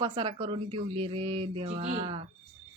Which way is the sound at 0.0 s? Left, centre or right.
Centre.